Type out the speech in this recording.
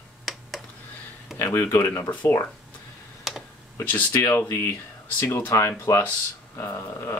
And we would go to number 4, which is still the single time plus.